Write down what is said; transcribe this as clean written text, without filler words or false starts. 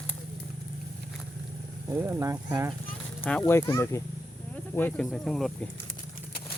เออนางหาอวยขึ้นไปพี่ อวยขึ้นไปทั้งรถพี่